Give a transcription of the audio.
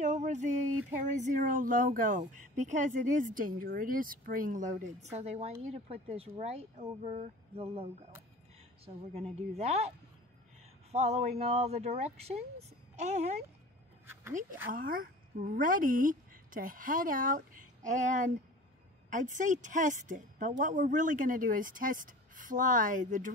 Over the ParaZero logo because it is danger, it is spring loaded. So they want you to put this right over the logo. So we're going to do that, following all the directions, and we are ready to head out and I'd say test it, but what we're really going to do is test fly the